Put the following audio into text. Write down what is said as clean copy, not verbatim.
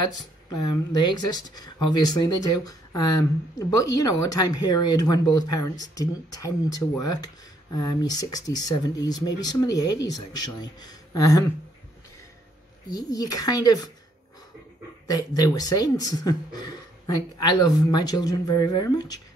They exist. Obviously they do. But, you know, a time period when both parents didn't tend to work. Your 60s, 70s, maybe some of the 80s, actually. You kind of... They were saints. Like, I love my children very, very much.